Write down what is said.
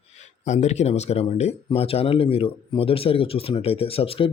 అందరికీ నమస్కారం అండి. మా ఛానల్ని మీరు మొదటిసారిగా చూస్తున్నట్లయితే సబ్స్క్రైబ్.